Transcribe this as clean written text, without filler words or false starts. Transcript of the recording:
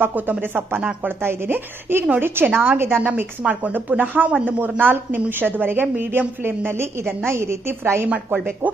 ಕೊತ್ತಂಬರಿ ಸೊಪ್ಪನ್ನು ಹಾಕೊಳ್ತಾ ಇದ್ದೀನಿ. ಈಗ ನೋಡಿ, ಚೆನ್ನಾಗಿ ಇದನ್ನ ಮಿಕ್ಸ್ ಮಾಡಿಕೊಂಡು ಪುನಃ ಒಂದು 3-4 ನಿಮಿಷದವರೆಗೆ ಮೀಡಿಯಂ ಫ್ಲೇಮ್ನಲ್ಲಿ ಇದನ್ನ ಈ ರೀತಿ ಫ್ರೈ ಮಾಡ್ಕೊಳ್ಬೇಕು.